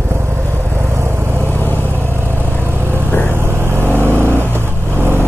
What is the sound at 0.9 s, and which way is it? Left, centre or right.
Vehicle, right.